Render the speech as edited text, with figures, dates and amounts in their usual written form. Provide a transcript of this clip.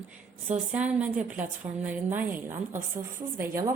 Sosyal medya platformlarından yayılan asılsız ve yalan.